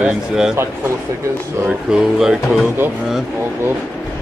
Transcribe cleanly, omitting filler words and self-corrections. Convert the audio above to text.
Yeah. Tank full of figures. Very cool, very cool. Stuff. Yeah. All good.